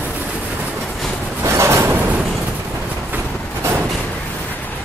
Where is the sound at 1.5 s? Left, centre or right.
Right.